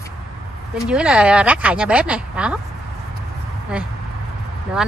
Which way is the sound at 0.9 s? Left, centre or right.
Centre.